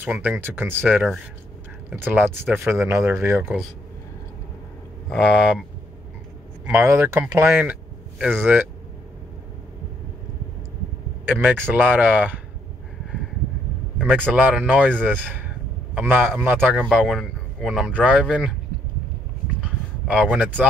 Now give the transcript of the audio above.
One thing to consider. It's a lot stiffer than other vehicles. My other complaint is that it makes a lot of noises. I'm not talking about when I'm driving. When it's